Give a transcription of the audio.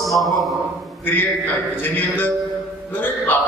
માહોલ ક્રિએટ થાય કે જેની અંદર દરેક બાળક.